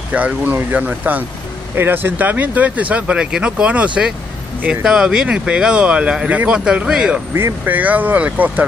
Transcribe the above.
Que algunos ya no están. El asentamiento este, para el que no conoce, estaba bien pegado a la costa del río. Bien pegado a la costa.